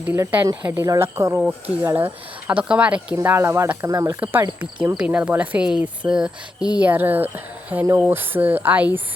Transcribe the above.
10 ഹെഡിലുള്ള ക്രോക്കികൾ അതൊക്കെ വരയ്ക്കുന്ന അളവടക്കം നമ്മൾക്ക് പഠിപ്പിക്കും. പിന്നെ അതുപോലെ face, year, nose, ice.